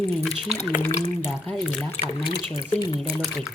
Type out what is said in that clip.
నుంచి ఈవినింగ్ దాకా ఇలా ఫర్మెంట్ చేసి నీడలో పెట్టి.